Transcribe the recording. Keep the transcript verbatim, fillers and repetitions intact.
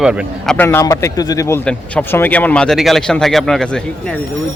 পারবেন। আপনার নাম্বারটা একটু যদি বলতেন। সবসময় কি এমন মাঝারি কালেকশন থাকে আপনার কাছে? ঠিক না। ওই।